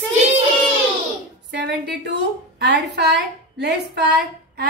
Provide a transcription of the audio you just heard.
72 add 5 less 5.